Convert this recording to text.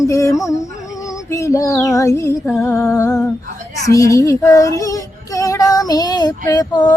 മുൻപിലായിതാ, സ്വീകരിക്കണമേ പ്രഭോ.